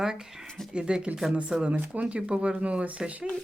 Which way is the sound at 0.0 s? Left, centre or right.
Centre.